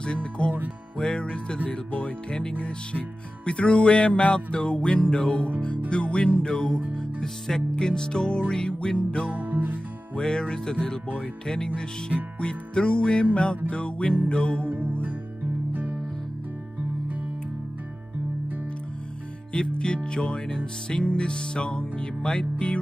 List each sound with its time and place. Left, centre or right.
0.0 s music: left
9.3 s music: right
10.1 s music: centre
14.7 s music: right
19.8 s music: left